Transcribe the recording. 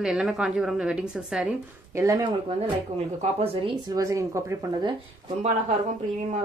எல்லாமே Kanchipuram wedding silk saree. எல்லாமே உங்களுக்கு வந்து லைக் உங்களுக்கு காப்பர் சரி, சில்வர் சரி இன்கார்பரேட் பண்ணது. ரொம்ப அழகா இருக்கும், ப்ரீமியமாக.